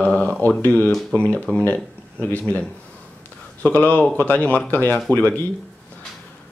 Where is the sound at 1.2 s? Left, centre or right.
Left.